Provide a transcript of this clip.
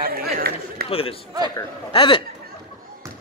Man. Look at this fucker. Evan!